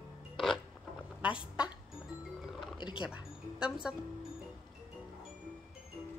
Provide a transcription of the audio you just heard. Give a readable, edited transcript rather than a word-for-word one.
맛있다? 이렇게 해봐. Thumbs up.